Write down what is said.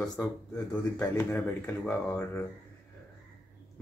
दोस्तों, 2 दिन पहले ही मेरा मेडिकल हुआ और।